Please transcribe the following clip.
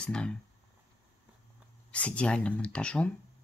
Знаю. С идеальным монтажом.